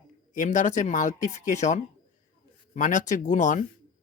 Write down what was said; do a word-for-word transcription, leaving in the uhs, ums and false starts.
M দ্বারা হচ্ছে multiplication, মানে হচ্ছে গুণন।